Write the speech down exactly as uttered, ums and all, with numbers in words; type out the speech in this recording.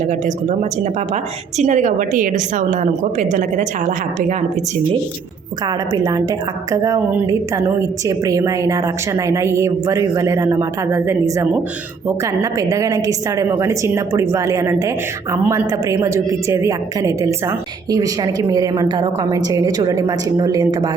కట్టేసుకుంటారు. మా చిన్న పాప చిన్నది కాబట్టి ఏడుస్తూ ఉన్నది అనుకో, పెద్దలకైతే చాలా హ్యాపీగా అనిపించింది. ఒక ఆడపిల్ల అంటే అక్కగా ఉండి తను ఇచ్చే ప్రేమ అయినా రక్షణ అయినా ఎవ్వరు ఇవ్వలేరు అన్నమాట. అదైతే నిజము. ఒక అన్న పెద్దగా నాకు ఇస్తాడేమో కానీ చిన్నప్పుడు ఇవ్వాలి అని అంటే అమ్మ అంత ప్రేమ చూపించేది అక్కనే తెలుసా. ఈ విషయానికి మీరేమంటారో కామెంట్ చేయండి. చూడండి మా చిన్నోళ్ళు ఎంత బాగా.